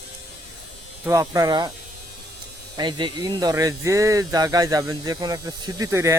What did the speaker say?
তো আপনারা এই যে ইন্দোরে যে জায়গায় যাবেন, যে কোনো একটা সিটি তৈরি হয়।